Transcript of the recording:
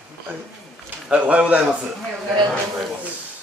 はい、おはようございます。おはようございます。